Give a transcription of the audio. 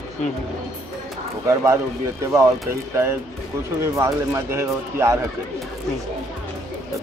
ओकर बाद वो बीरते बाबा कही तय कुछ भी मांग ले, मैं देहे वो तैयार है कही। तो।